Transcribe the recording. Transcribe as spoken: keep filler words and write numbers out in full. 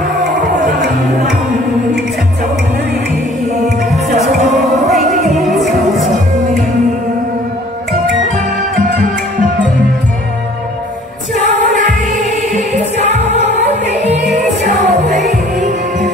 Chỗ này, chỗ mỹ, chỗ vinh.